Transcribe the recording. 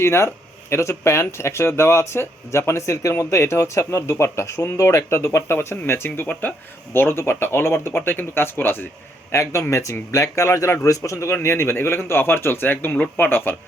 Inner, এটা হচ্ছে pant একসাথে দেওয়া আছে জাপানি সিল্কের মধ্যে। এটা হচ্ছে আপনার দুপাট্টা, সুন্দর একটা দুপাট্টা পাচ্ছেন, ম্যাচিং দুপাট্টা, বড় দুপাট্টা, অল ওভার দুপাট্টায় কিন্তু কাজ করা আছে, একদম matching. Black colour যারা ড্রেস পছন্দ করে নিয়ে নেবেন, এগুলো কিন্তু অফার চলছে, একদম লুটপাট অফার।